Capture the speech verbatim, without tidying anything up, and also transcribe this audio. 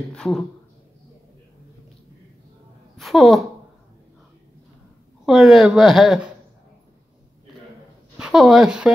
Grateful for whatever I have, for my.